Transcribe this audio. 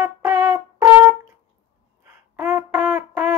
(no speech)